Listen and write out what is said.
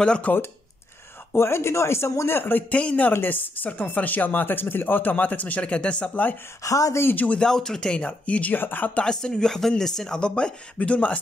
Color code. وعندي نوع يسمونه retainerless circumferential matrix، مثل Auto Matrix من شركة Dentsply. هذا يجي without retainer، يجي احطه على السن ويحضن للسن، اضبه بدون ما.